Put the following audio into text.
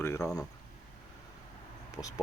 Добрий ранок. Поспав.